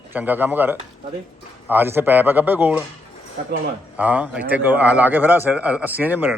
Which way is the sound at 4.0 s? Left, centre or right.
Centre.